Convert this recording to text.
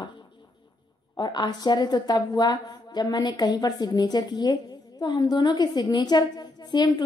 और आश्चर्य तो तब हुआ जब मैंने कहीं पर सिग्नेचर किए तो हम दोनों के signature same to.